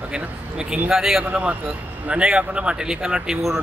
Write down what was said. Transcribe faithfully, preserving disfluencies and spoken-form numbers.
ఓకేనా? మీకు ఇంకా అదే కాకుండా మాకు నన్నే కాకుండా మా టెలికాలర్ టీం కూడా.